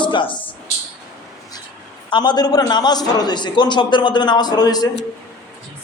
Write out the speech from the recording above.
কাজ। আমাদের উপরে নামাজ ফরজ হয়েছে, কোন শব্দের মাধ্যমে নামাজ ফরজ হয়েছে?